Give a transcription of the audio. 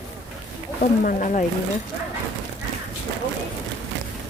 ต้มมันอร่อยดีนะ